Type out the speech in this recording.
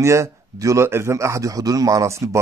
Niye? Diyorlar elif lam ahadi hudurun manasını.